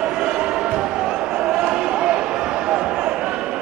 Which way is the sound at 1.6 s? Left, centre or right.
Centre.